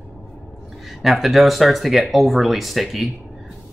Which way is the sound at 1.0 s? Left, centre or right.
Centre.